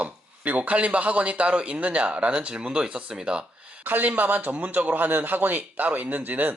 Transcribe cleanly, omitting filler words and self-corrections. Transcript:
그리고 칼림바 학원이 따로 있느냐라는 질문도 있었습니다. 칼림바만 전문적으로 하는 학원이 따로 있는지는